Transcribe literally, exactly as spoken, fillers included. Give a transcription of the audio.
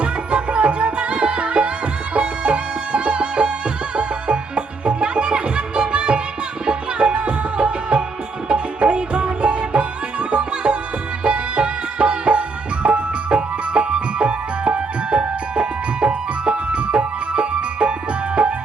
যত ব্রজবালা, তাদের হাতে বাজে কঙ্কন, ওই গলে বনমালা।